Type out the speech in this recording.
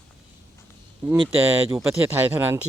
มีแต่อยู่ประเทศไทยเท่านั้นที่